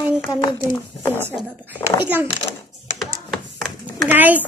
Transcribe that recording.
Kain kami dun sa baba. Wait lang. Guys.